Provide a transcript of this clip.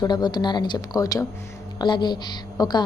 చూడబోతున్నారని చెప్పుకోవచ్చు. అలాగే ఒక.